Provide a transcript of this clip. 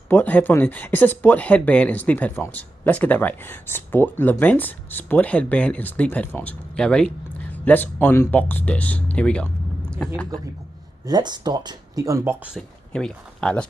Sport headphone. It says sport headband and sleep headphones. Let's get that right. Sport Lovense sport headband and sleep headphones. Y'all ready? Let's unbox this. Here we go. Here we go, people. Let's start the unboxing. Here we go. All right, let's.